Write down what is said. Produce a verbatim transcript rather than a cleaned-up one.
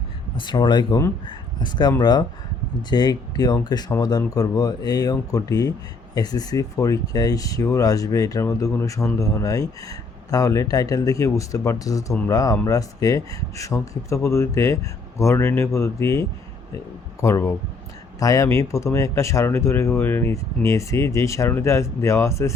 আসসালামু আলাইকুম। আজকে আমরা যে একটি অঙ্কের সমাধান করব, এই অঙ্কটি এসএসসি পরীক্ষায় শিওর আসবে, এটার মধ্যে কোনো সন্দেহ নাই। তাহলে টাইটেল দেখে বুঝতে পারতেছো তোমরা, আমরা আজকে সংক্ষিপ্ত পদ্ধতিতে গড় নির্ণয় পদ্ধতি করব। তাই আমি প্রথমে একটা সারণী তৈরি করে নিয়েছি, যেই সারণীতে দেওয়া আছে।